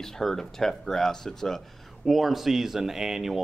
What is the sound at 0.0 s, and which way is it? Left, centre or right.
Speech, centre.